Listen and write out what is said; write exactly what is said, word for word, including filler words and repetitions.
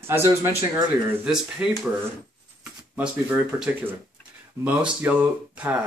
As I was mentioning earlier, this paper must be very particular. Most yellow pads.